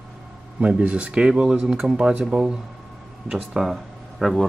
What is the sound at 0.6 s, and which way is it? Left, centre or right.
Speech, centre.